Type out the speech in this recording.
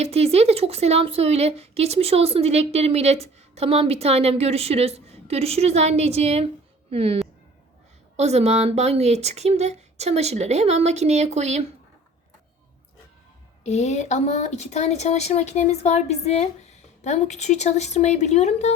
Teyzeye de çok selam söyle. Geçmiş olsun dileklerimi ilet. Tamam bir tanem, görüşürüz. Görüşürüz anneciğim. O zaman banyoya çıkayım da çamaşırları hemen makineye koyayım. Ama iki tane çamaşır makinemiz var bizim. Ben bu küçüğü çalıştırmayı biliyorum da.